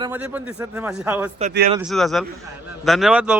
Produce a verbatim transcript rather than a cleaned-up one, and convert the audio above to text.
मध्ये पण दिसत नाही माझी अवस्था, ती यांना दिसत असेल. धन्यवाद भाऊ.